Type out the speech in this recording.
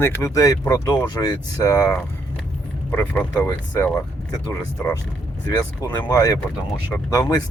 Людей продовжується в прифронтових селах. Це дуже страшно. Зв'язку немає, тому що навмисно.